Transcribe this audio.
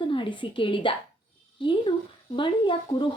ಮಾತನಾಡಿಸಿ ಕೇಳಿದ, ಏನು ಮಳೆಯ ಕುರು.